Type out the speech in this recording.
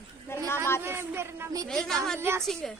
मेरा नाम अर्जुन सिंह है।